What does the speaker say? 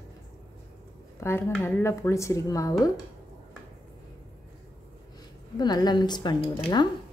பாருங்கள், நல்லா புளிச்சிருக்கு மாவு. இப்போ நல்லா மிக்ஸ் பண்ணி விடலாம்.